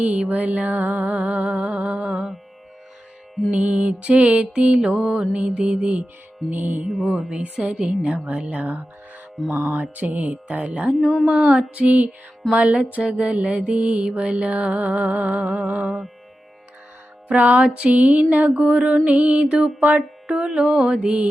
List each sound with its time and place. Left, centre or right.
0.0 s music: right
2.0 s mantra: centre
3.5 s music: right
4.5 s mantra: right
6.5 s speech: right
7.2 s mantra: right
8.2 s music: right
9.6 s speech: right
11.3 s music: right
17.3 s music: right
18.7 s music: right
19.5 s mantra: centre